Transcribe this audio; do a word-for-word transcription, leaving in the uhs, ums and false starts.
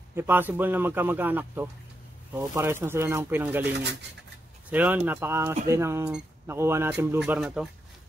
May possible na magkamag-anak to. O parehas na sila ng pinanggalingan. So yun, napakaangas din ang nakuha natin blue bar na to.